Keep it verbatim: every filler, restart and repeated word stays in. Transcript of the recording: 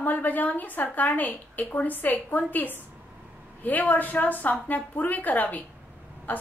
अंमलबजावणी सरकारने एकोणीसशे एकोणतीस हे वर्ष संपण्यापूर्वी करावी.